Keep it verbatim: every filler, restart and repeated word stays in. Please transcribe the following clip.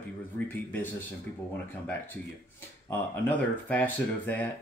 You with repeat business and people want to come back to you. Uh, another facet of that.